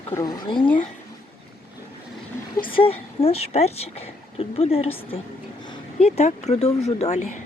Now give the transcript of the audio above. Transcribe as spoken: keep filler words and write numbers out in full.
Округлення. І все, наш перчик тут буде рости. І так продовжу далі.